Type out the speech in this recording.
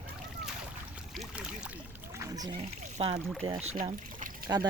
যে পা ধুতে আসলাম কাদা।